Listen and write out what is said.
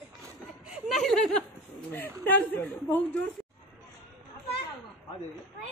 नहीं लगा, डर से बहुत जोर से। आ जाइए।